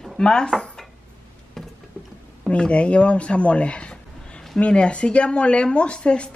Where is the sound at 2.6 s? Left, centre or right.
Left.